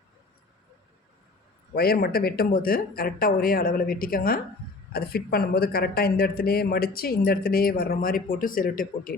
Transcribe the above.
Wire மட்டும் வெட்டும்போது கரெக்டாக ஒரே அளவில் வெட்டிக்கோங்க. அதை ஃபிட் பண்ணும்போது கரெக்டாக இந்த இடத்துலையே மடித்து இந்த இடத்துலையே வர்ற மாதிரி போட்டு செல்லோடேப் ஒட்டி.